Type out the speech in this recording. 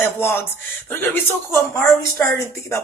Vlogs. They're gonna be so cool. I'm already starting to think about.